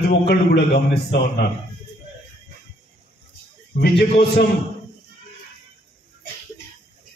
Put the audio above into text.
ఒక్కళ్ళు కూడా గమనిస్తూ ఉన్నారు. విద్య కోసం.